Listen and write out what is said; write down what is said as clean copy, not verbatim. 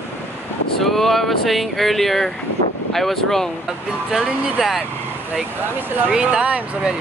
So I was saying earlier, I was wrong. I've been telling you that like 3 times already.